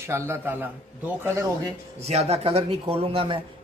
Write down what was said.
इंशाअल्लाह ताला दो कलर हो गए, ज्यादा कलर नहीं खोलूंगा मैं।